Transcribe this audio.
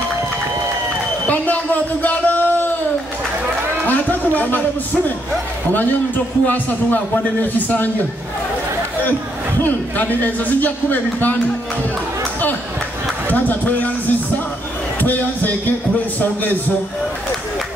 Bannange, obugalo. Ate kubambala obusube. Omanyi omuntu okuwa 30 ng'akwadde n'ekisanja. Kati ezo zijja kukuba ebipande. Taata, tweyanzizza, tweyanzeege ku lw'ensonga ezo.